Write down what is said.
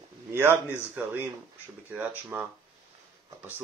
מיד נזכרים שבקריאת שמע הפסוק.